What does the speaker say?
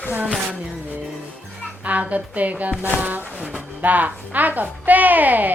나타나면은 악어떼가 나온다. 악어떼!